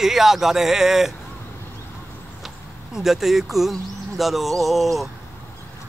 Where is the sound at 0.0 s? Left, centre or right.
Centre.